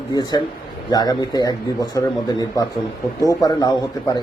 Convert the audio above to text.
দিয়েছেন যে আগামীতে 1-2 বছরের মধ্যে নির্বাচন হতেও পারে, নাও হতে পারে।